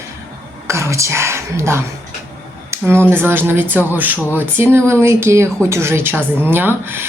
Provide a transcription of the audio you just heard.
Короче, да. Ну, незалежно від цього, що ціни великі, хоч уже й час дня.